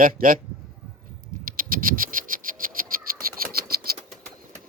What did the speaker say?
Gel gel.